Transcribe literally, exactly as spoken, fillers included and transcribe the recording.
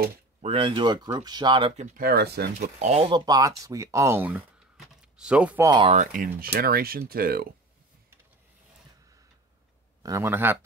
We're gonna do a group shot of comparisons with all the bots we own so far in Generation two. And I'm gonna have